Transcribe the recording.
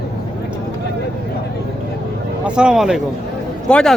আসসালামু আলাইকুম। কয় দাঁত?